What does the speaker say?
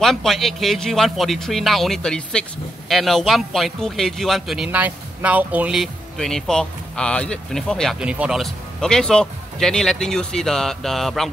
1.8 kg 143, now only 36, and a 1.2 kg 129, now only 24. Is it 24? Yeah, $24. Okay, so Jenny letting you see the brown.